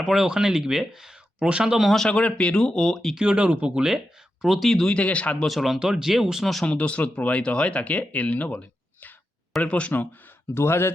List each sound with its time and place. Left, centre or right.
0.0 s speech: centre
2.0 s speech: left
3.2 s speech: right
4.4 s speech: centre
4.7 s speech: centre
4.9 s speech: left
5.5 s speech: centre
6.7 s speech: left
10.5 s a man's voice: left